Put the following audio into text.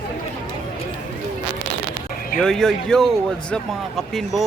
Yo, yo, yo! What's up, mga kapinbo?